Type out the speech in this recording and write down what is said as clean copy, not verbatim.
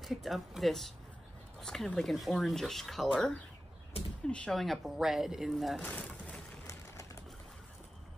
Picked up this, it's kind of like an orangish color, kind of showing up red in the